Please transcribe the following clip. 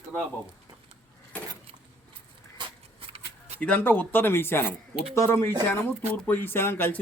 రా బాబు. ఇదంతా ఉత్తరం ఈశాన్యం. ఉత్తరం ఈశాన్యము, తూర్పు ఈశాన్యం కలిసి.